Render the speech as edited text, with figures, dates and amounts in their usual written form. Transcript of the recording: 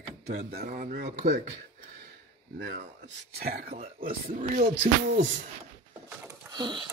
Thread that on real quick. Now let's tackle it with the real tools.